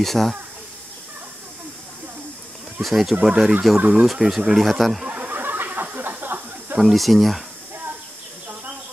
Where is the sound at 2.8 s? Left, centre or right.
Centre.